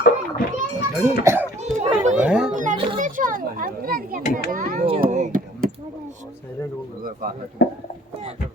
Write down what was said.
Silent.